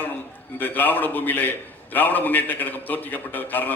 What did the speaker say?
இந்த திராவிட பூமியிலே திராவிட முன்னேற்ற கழகம் தோற்றுவிக்கப்பட்டது காரணம்.